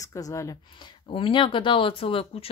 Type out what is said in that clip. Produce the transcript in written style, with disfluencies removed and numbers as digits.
Сказали. У меня гадала целая куча.